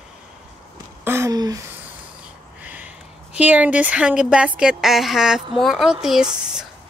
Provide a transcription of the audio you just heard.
Here in this hanging basket, I have more of this.